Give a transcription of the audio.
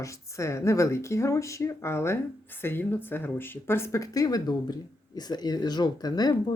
Це невеликі гроші, але все рівно це гроші. Перспективи добрі. І жовте небо.